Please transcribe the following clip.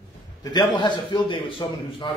The devil has a field day with someone who's not